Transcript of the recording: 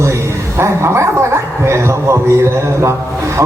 ย เอาไหมเอาต่อยไหม ไม่เอาพอมีแล้ว เหรอเอา